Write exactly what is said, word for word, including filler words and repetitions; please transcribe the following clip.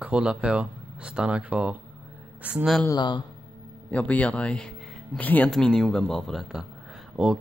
Kolla på, stanna kvar. Snälla, jag ber dig, bli inte min ovän bara för detta. Och.